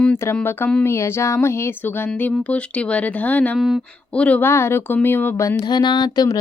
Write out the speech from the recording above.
त्र्यंबकं यजामहे सुगंधिं पुष्टिवर्धनम् उर्वारुकमिव बंधनात्.